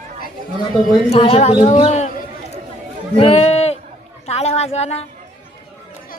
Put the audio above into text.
आणि आता वहिनी दोन टाळ्या शब्द बोलतील. वाजवा. ए, टाळ्या वाजवा ना.